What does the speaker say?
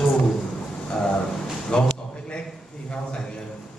ตู้ โลงศพเล็กๆ ที่เขาใส่เงิน